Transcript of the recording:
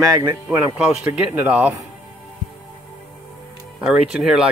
Magnet when I'm close to getting it off. I reach in here like